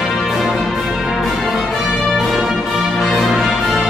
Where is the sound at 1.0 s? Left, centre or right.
Centre.